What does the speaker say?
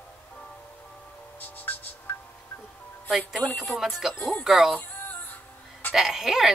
Like, they went a couple months ago. Ooh, girl. That hair.